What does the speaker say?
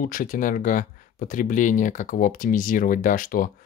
Улучшить энергопотребление, как его оптимизировать, да, что